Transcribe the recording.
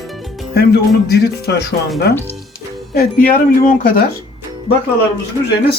Hem de onu diri tutar şu anda. Evet, bir yarım limon kadar baklalarımızın üzerine.